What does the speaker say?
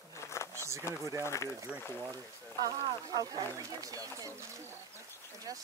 She's going to go down and get a drink of water. Ah, okay.